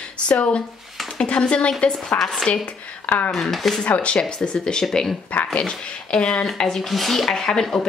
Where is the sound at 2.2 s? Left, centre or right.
Centre.